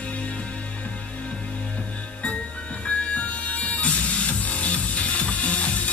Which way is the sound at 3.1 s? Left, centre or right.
Left.